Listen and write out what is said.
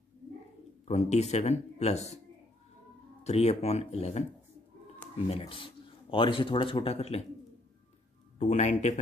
27 plus 3/11 minutes. और इसे थोड़ा छोटा कर लें, 295।